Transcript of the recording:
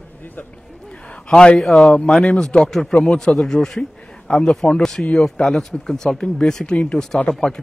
Hi, my name is Dr. Pramod Sadarjoshi. I'm the founder CEO of TalentSmith Consulting, basically into startup.